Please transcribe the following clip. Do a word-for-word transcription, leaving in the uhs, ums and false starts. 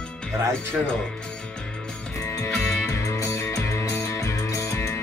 Rajčeno.